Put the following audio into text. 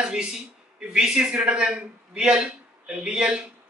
VC. If VC is greater than VL, then VL